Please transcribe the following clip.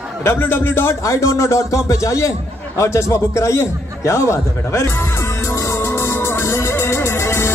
www.idon'tknow.com पे जाइए और चश्मा बुक कराइए। क्या बात है बेटा, वेरी।